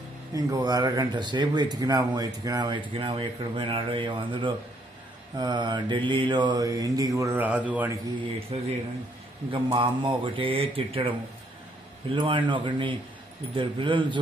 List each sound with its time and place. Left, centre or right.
0.3 s speech: centre
5.4 s mantra: centre
8.5 s speech: right